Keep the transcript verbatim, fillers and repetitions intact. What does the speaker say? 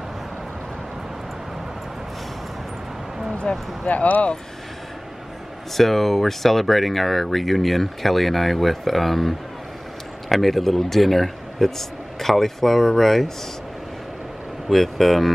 What was after that? Oh. So we're celebrating our reunion, Kelly and I, with, um, I made a little dinner. It's cauliflower rice with, um,